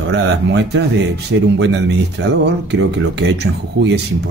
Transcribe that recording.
Sobradas muestras de ser un buen administrador. Creo que lo que ha hecho en Jujuy es importante.